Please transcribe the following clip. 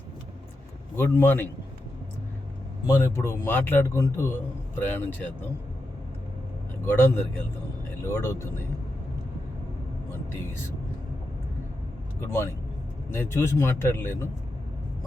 Good morning. మనం ఇప్పుడు మాట్లాడుకుంటూ ప్రయాణం చేద్దాం. గొడవ దగ్గరికి వెళ్తున్నాం, అవి లోడ్ అవుతున్నాయి మన TVs. Good morning. నేను చూసి మాట్లాడలేను.